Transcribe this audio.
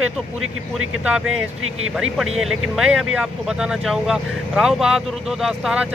तो पूरी की पूरी किताबें हिस्ट्री की भरी पड़ी हैं, लेकिन मैं अभी आपको बताना चाहूँगा राव बहादुर उद्धवदास तारा।